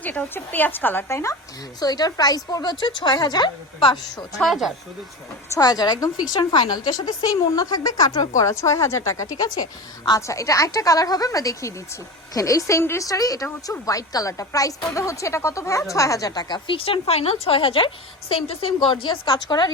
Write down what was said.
যেটা হচ্ছে পেঁয়াজ কালার, তাই না? সো এটার প্রাইস পড়বে হচ্ছে 6500, 6000, 6000 একদম fixed and final. এটার সাথে সেম ওড়না থাকবে, কাটওয়ার্ক করা, 6000 টাকা, ঠিক আছে? আচ্ছা, এটা আরেকটা কালার হবে, আমরা দেখিয়ে দিচ্ছি। দেখেন, এই সেম ড্রেসটারই এটা হচ্ছে হোয়াইট কালারটা। প্রাইস পড়বে হচ্ছে এটা কত ভাইয়া? 6000 টাকা, fixed and final 6000, same to same gorgeous কাজ করা।